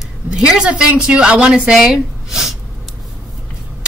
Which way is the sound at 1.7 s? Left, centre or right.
Centre.